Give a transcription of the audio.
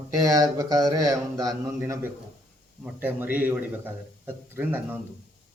ಮೊಟ್ಟೆ ಆಗಬೇಕಾದ್ರೆ ಒಂದು 11 ದಿನ ಬೇಕು. ಮೊಟ್ಟೆ ಮರಿ ಹೊಡಿಬೇಕಾದ್ರೆ 10ರಿಂದ 11.